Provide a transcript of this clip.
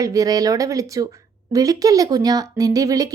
വിറയലോടെ വിളിച്ചു. വിളിക്കല്ലേ കുഞ്ഞാ, നിന്റെ വിളി.